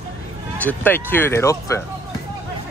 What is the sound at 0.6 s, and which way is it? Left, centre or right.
Speech, centre.